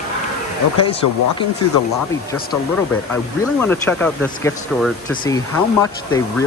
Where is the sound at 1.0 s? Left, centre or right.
Left.